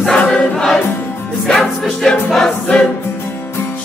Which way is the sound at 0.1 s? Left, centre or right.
Centre.